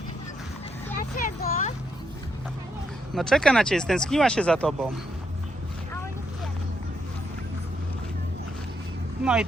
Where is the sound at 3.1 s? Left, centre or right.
Centre.